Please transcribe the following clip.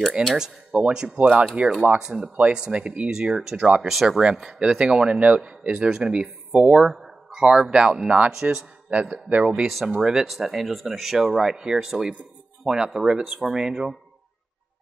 Your inners, but once you pull it out here, it locks into place to make it easier to drop your server in. The other thing I want to note is there's going to be 4 carved out notches that there will be some rivets that Angel's going to show right here. So we point out the rivets for me, Angel.